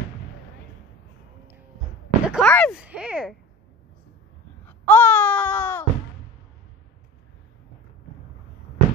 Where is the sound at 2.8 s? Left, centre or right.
Centre.